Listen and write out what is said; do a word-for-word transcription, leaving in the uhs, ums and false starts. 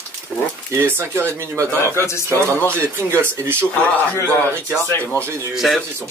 Il est cinq heures trente du matin, je suis en train de manger des Pringles et du chocolat, je vais boire un Ricard et manger du saucisson.